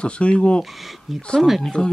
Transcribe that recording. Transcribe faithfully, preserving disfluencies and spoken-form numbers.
生後にかげつ。